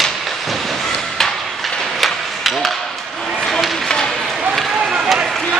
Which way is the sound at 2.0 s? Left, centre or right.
Centre.